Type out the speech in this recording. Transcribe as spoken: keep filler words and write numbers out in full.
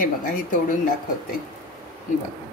हे बघा, ही तोडून दाखवते. ही बघा.